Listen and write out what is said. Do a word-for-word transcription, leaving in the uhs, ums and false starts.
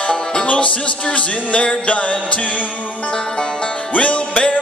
Little sister's in there dying too. We'll bury.